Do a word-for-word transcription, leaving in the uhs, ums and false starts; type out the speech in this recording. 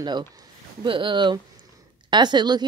Know. But uh, I said, look.